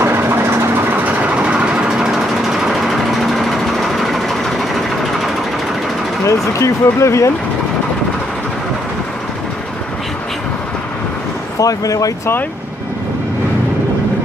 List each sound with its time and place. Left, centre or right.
0.0 s vehicle: right
1.2 s vehicle: centre
6.2 s speech: left
11.6 s speech: left